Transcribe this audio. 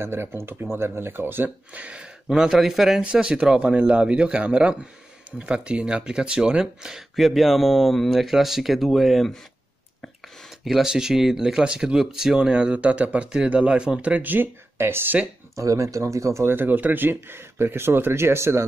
Rendere appunto più moderne le cose. Un'altra differenza si trova nella videocamera, infatti nell'applicazione. Qui abbiamo le classiche due opzioni adottate a partire dall'iPhone 3G S, ovviamente non vi confondete col 3G, perché solo 3GS.